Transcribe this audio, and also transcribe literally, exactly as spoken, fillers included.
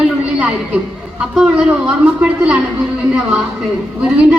ഉള്ളിലായിരിക്കും. അപ്പോൾ ഉള്ളൊരു ഓർമ്മപ്പെടുത്തലാണ് ഗുരുവിന്റെ വാക്ക്, ഗുരുവിന്റെ.